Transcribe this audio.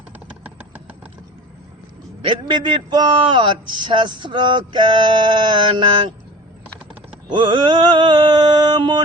বেদবিধির পথ শাস্ত্র কানা ও।